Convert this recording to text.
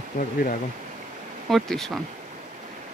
A virágon. Ott is van.